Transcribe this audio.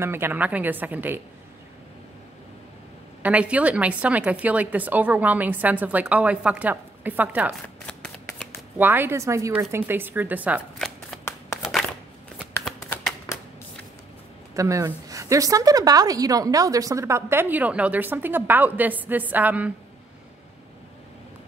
Them again. I'm not going to get a second date. And I feel it in my stomach. I feel like this overwhelming sense of like, oh, I fucked up. I fucked up. Why does my viewer think they screwed this up? The moon. There's something about it you don't know. There's something about them you don't know. There's something about this.